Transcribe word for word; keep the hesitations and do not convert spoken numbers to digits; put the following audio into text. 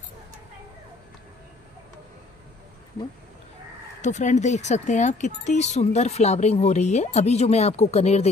तो फ्रेंड देख सकते हैं आप कितनी सुंदर फ्लावरिंग हो रही है। अभी जो मैं आपको कनेर।